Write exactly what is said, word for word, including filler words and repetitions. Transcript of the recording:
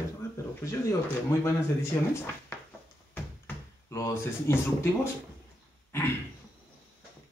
¿Verdad? Pero pues yo digo que muy buenas ediciones. Los instructivos.